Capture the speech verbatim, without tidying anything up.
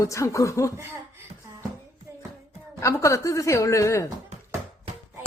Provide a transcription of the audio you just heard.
못 참고. 아무거나 뜯으세요, 얼른.